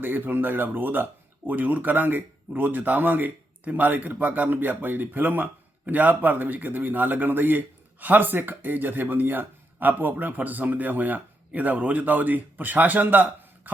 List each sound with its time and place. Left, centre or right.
0.0 s speech: right